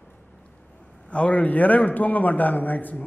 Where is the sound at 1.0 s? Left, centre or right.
Left.